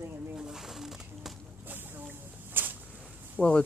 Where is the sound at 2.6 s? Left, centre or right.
Right.